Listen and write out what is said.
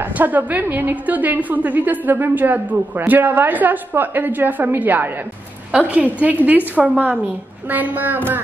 Qa do bëjmë? Jeni këtu deri në fund të videos, do bëjmë gjëra të bukura. Gjëra vajzash, po edhe gjëra familjare. Okay, take this for mommy. My mama.